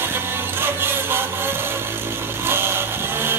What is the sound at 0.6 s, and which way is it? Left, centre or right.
Music, right.